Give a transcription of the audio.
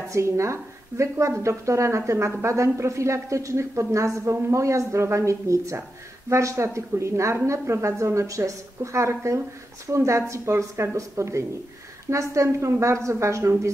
Wykład doktora na temat badań profilaktycznych pod nazwą Moja zdrowa miednica. Warsztaty kulinarne prowadzone przez kucharkę z Fundacji Polska Gospodyni. Następną bardzo ważną